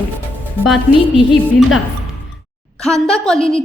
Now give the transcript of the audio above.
बातमी तीही बिनधास्त. खांदा कॉलनी.